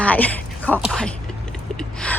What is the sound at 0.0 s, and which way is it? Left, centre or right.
Speech, centre.